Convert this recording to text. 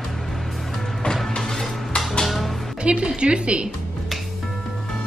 Keeps it juicy.